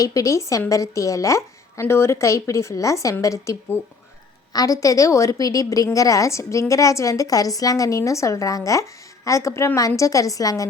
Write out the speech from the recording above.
கைப்பிடி செம்பருத்தி இலை அண்டு ஒரு கைப்பிடி ஃபுல்லாக செம்பருத்தி பூ. அடுத்தது ஒரு பிடி பிரிங்கராஜ். பிரிங்கராஜ் வந்து கரிசலாங்கண்ணின்னு சொல்கிறாங்க. அதுக்கப்புறம் மஞ்சள் கரிசலாங்கண்ணி.